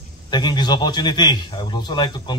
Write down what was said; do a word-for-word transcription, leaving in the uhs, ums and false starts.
Taking this opportunity, I would also like to